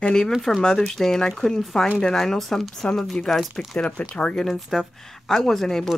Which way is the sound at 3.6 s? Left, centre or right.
Centre.